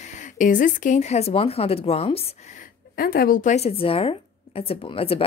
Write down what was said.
This skein has 100 grams, and I will place it there at the